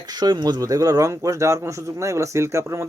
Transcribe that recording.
100 মজবুত। এগুলো রং কোষ যাওয়ার কোনো সুযোগ নাই। এগুলো সিল্ক কাপড়ের মধ্যে।